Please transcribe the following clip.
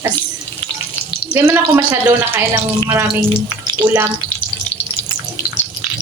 Di man ako masyado nakain ng maraming ulam.